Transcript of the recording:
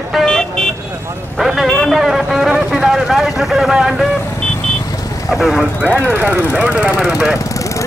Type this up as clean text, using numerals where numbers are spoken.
1/2024 ஞாயிற்றுக்கிழமை அன்று. அப்போ வேன் இருக்காங்க, சவுண்ட் இல்லாம இருக்கு.